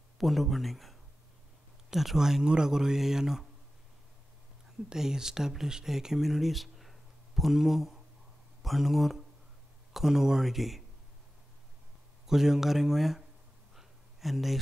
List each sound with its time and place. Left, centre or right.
0.2 s speech: centre
4.8 s speech: centre
12.3 s speech: centre
13.7 s a sound: centre